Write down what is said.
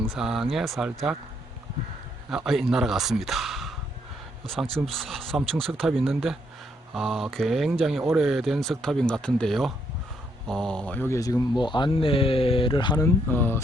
영상에 살짝 날아갔습니다. 3층 석탑이 있는데 굉장히 오래된 석탑인 것 같은데요. 여기에 지금 뭐 안내를 하는